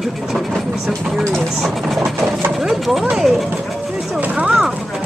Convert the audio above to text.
Look at you. You're so curious. Good boy. You're so calm.